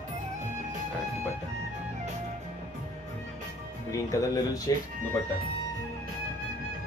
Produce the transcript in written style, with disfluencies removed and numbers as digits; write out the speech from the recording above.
And dupatta. Green color little shade dupatta.